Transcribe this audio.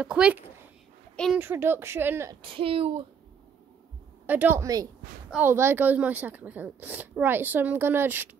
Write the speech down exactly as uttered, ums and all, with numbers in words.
A quick introduction to Adopt Me. Oh, there goes my second account. Right, so I'm gonna just